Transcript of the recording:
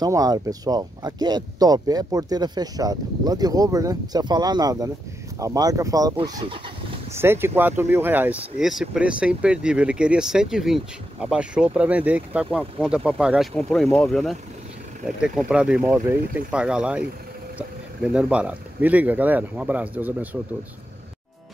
A ar, pessoal. Aqui é top, é porteira fechada. Land Rover, né? Não precisa falar nada, né? A marca fala por si. 104 mil reais. Esse preço é imperdível. Ele queria 120. Abaixou para vender, que tá com a conta para pagar. Acho que comprou imóvel, né? Deve ter comprado imóvel aí, tem que pagar lá e tá vendendo barato. Me liga, galera. Um abraço. Deus abençoe a todos.